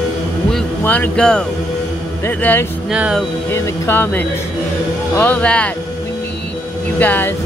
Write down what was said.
We want to go. Let us know in the comments. All that we need you guys.